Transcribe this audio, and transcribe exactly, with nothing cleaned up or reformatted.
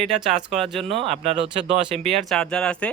এটা চার্জ করার জন্য আপনার হচ্ছে দশ এম্পিয়ার চার্জার আছে।